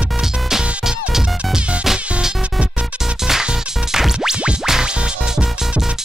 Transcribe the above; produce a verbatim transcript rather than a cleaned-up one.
(no speech)